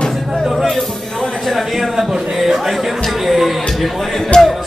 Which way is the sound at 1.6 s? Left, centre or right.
Centre.